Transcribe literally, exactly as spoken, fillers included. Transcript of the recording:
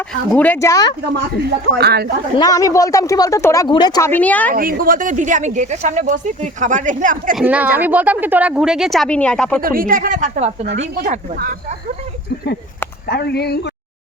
ঘুরে যা। আর না, আমি বলতাম কি বলতো, তোরা ঘুরে চাবি নিয়ে আয়। রিঙ্কু বলতে কি, দিদি আমি গেটের সামনে বসি, তুই খাবার এনে আমাকে না, আমি বলতাম কি তোরা ঘুরে গিয়ে চাবি নিয়ে আয়, তারপর খুলবি। কিন্তু রিতা এখানে থাকতে পারতো না, রিঙ্কু থাকতে পারতো। কারণ রিঙ্কু।